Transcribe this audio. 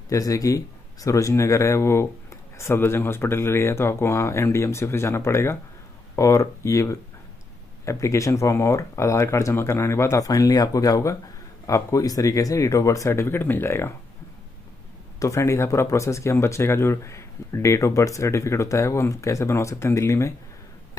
जैसे कि सरोजिनी नगर है वो सफदरजंग हॉस्पिटल के लिए है, तो आपको वहाँ MDMC office जाना पड़ेगा और ये एप्लीकेशन फॉर्म और आधार कार्ड जमा कराने के बाद आप फाइनली आपको क्या होगा, आपको इस तरीके से date of birth certificate मिल जाएगा। तो फ्रेंड ये था पूरा प्रोसेस कि हम बच्चे का जो date of birth certificate होता है वो हम कैसे बनवा सकते हैं दिल्ली में।